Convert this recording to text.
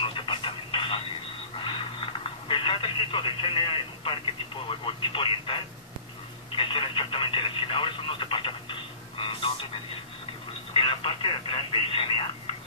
Unos departamentos. Así es, así es. Está atrásito del CNA en un parque tipo oriental. Esto era exactamente la esquina. Ahora son unos departamentos. ¿Dónde me dices que fue esto? En la parte de atrás del CNA.